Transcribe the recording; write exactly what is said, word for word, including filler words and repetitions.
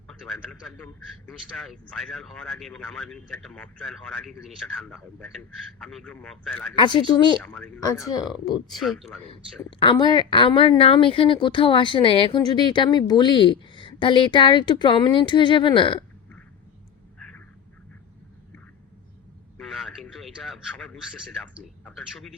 করতে পারেন, তাহলে তো একদম জিনিসটা ভাইরাল হওয়ার আগে এবং আমার বিরুদ্ধে একটা মব ট্রায়াল হওয়ার আগেই তো জিনিসটা ঠান্ডা হয়। দেখেন, আমি এগুলো মব ট্রায়াল আগে আচ্ছা তুমি আমার এগুলো না আচ্ছা বুঝছি। ক্লান্ত লাগে, বুঝছেন? আমার আমার নাম এখানে কোথাও আসে নাই। এখন যদি এটা আমি বলি তাহলে এটা আর একটু প্রমিনেন্ট হয়ে যাবে না? না, কিন্তু এটা সবাই বুঝতেছে যে আপনি আপনার ছবি।